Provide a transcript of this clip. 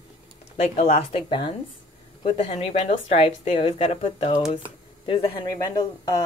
Like elastic bands with the Henri Bendel stripes. They always got to put those. There's the Henri Bendel.